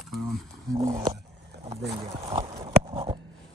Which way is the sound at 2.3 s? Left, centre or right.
Right.